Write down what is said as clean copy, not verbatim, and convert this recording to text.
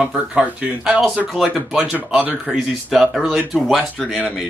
Comfort cartoons. I also collect a bunch of other crazy stuff related to Western animation.